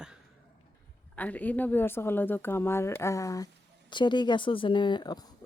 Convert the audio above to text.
আর ইনো viewers সকল, দেখউক্কা আমার cherry গাছও যেনে।